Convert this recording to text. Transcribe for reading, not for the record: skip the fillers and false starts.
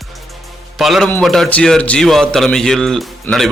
பல்லடம் வட்டாட்சியர் ஜீவா தலைமையில் நடைபெற்றது.